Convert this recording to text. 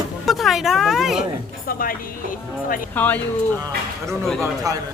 พูดไทยได้ สบายดีสบายดี How are you? I don't know about Thailand.